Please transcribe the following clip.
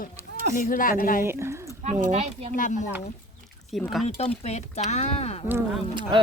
นี่คือลาบอะไร อันนี้หมู ลาบหมู ชิมก่อน อันนี้ต้มเป็ดจ้า เออ